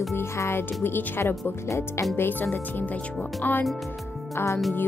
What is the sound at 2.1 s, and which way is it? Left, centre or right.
Speech, left.